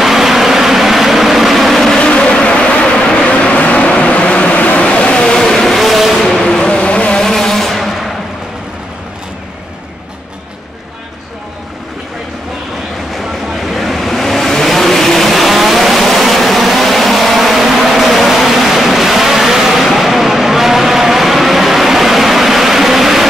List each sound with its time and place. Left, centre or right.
0.0 s vehicle: centre
2.0 s vehicle: centre
5.4 s vehicle: centre
6.6 s vehicle: left
7.2 s vehicle: centre
13.1 s vehicle: centre